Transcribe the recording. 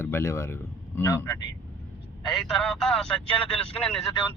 భలేవారు. అవునండి. అయిన తర్వాత సత్యాన్ని తెలుసుకుని నిజ దేవుని.